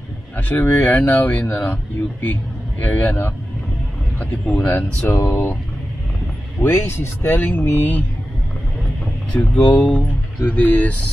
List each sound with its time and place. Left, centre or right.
0.4 s speech: left
2.8 s speech: left
6.6 s speech: left
9.3 s speech: left